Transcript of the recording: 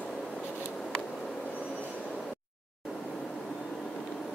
(no speech)